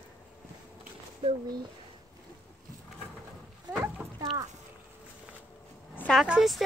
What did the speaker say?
Louie. Socks. Socks is still.